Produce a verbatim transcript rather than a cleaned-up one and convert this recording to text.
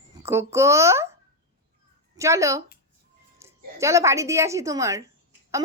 Cocoa, চলো চলো বাড়ি দিয়ে আসি তোমার।